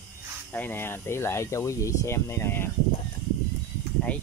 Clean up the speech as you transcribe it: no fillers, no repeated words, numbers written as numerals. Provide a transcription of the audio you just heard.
Đây nè, tỷ lệ cho quý vị xem đây nè. Thấy.